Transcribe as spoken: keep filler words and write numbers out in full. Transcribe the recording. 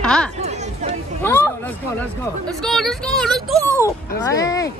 Hot. Let's go, let's go, let's go. Let's go, let's go, let's go. Let's go.